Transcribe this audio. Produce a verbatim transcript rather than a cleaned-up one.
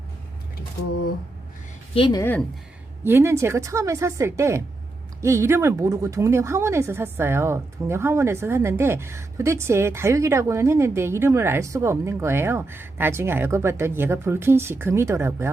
그리고 얘는 얘는 제가 처음에 샀을 때 얘 이름을 모르고 동네 화원에서 샀어요. 동네 화원에서 샀는데 도대체 다육이라고는 했는데 이름을 알 수가 없는 거예요. 나중에 알고 봤더니 얘가 볼킨시 금이더라고요.